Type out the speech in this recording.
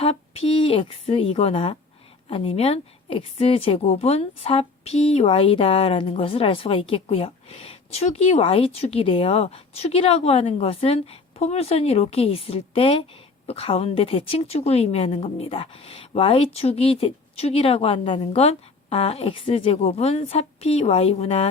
4px이거나 아니면 x제곱은 4py다 라는 것을 알 수가 있겠고요. 축이 y축이래요. 축이라고 하는 것은 포물선이 이렇게 있을 때 가운데 대칭축을 의미하는 겁니다. y축이 축이라고 한다는 건 x제곱은 4py구나.